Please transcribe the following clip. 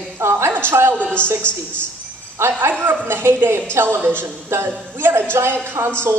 I'm a child of the 60s. I grew up in the heyday of television. We had a giant console.